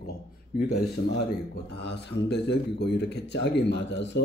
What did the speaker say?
위가 있으면 아래 있고 다 상대적이고 이렇게 짝이 맞아서.